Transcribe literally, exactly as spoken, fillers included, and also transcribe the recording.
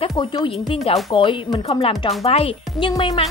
Các cô chú diễn viên gạo cội, mình không làm tròn vai. Nhưng may mắn.